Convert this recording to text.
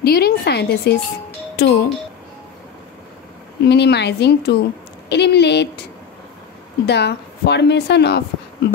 During synthesis, to minimizing to eliminate the formation of